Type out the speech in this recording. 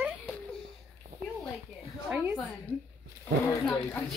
You'll like it. Are you fun? It's not.